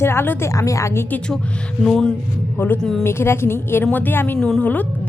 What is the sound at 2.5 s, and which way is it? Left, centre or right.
Speech, left.